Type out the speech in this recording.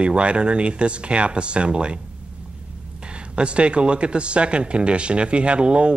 Be right underneath this cap assembly. Let's take a look at the second condition. If you had low